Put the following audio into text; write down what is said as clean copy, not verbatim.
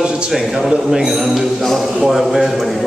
A drink, have a little mingle, and I'll have a quiet word when you.